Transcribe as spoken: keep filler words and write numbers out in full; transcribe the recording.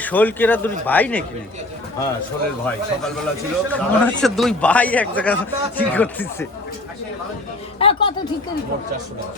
শোলকেরা দুই ভাই নাকি? হ্যাঁ, শোলের ভাই সকালবেলা ছিল। মনে হচ্ছে দুই ভাই এক জায়গায় ঠিক করতেছে। কত ঠিক করি? চারশো টাকা।